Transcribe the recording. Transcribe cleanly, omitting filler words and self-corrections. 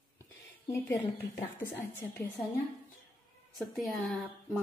Ini biar lebih praktis aja. Biasanya setiap